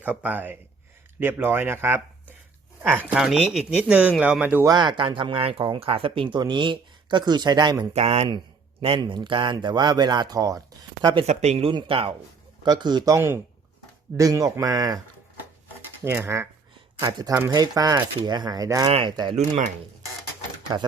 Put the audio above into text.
เข้าไป เรียบร้อยนะครับ อ่ะคราวนี้อีกนิดนึงเรามาดูว่าการทำงานของขาสปริงตัวนี้ก็คือใช้ได้เหมือนกัน แน่นเหมือนกัน แต่ว่าเวลาถอดถ้าเป็นสปริงรุ่นเก่าก็คือต้อง ดึงออกมา เนี่ยฮะ อาจจะทำให้ฝ้าเสียหายได้แต่รุ่นใหม่ ขาส